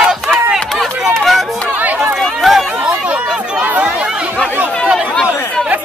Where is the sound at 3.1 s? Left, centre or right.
Right.